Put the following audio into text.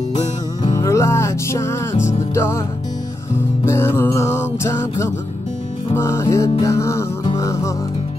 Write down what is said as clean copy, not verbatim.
When her light shines in the dark. Been a long time coming, from my head down to my heart.